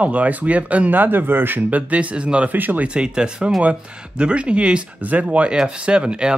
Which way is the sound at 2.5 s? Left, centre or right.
Right.